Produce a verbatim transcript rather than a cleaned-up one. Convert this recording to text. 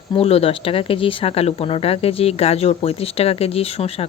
মূলো দশ টাকা কেজি, শাক আলু পনেরো টাকা কেজি, গাজর পঁয়ত্রিশ টাকা কেজি, শসা।